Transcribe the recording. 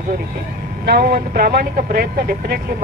ರೀತಿ ನಾವು ಒಂದು ಪ್ರಾಮಾಣಿಕ ಪ್ರಯತ್ನ ಡೆಫಿನೆಟ್ಲಿ.